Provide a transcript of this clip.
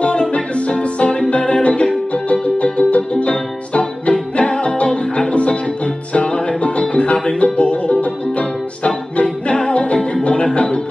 Wanna make a supersonic man out of you. Don't stop me now, I'm having such a good time. I'm having a ball. Don't stop me now if you wanna have a